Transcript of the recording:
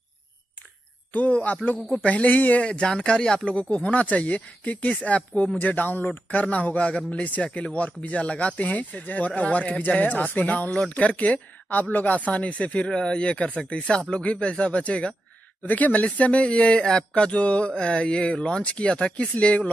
तो आप लोगों को पहले ही ये जानकारी आप लोगों को होना चाहिए कि किस ऐप को मुझे डाउनलोड करना होगा अगर मलेशिया के लिए वर्क वीज़ा लगाते हैं और वर्क वीज़ा में जाते हैं, डाउनलोड करके आप लोग आसानी से फिर ये कर सकते हैं, इससे आप लोग भी पैसा बचेगा। तो देखिए मलेशिया में ये ऐप का जो ये लॉन्च किया था, किस लिए।